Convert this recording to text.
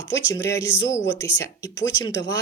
А потім реалізовуватися і потім давати.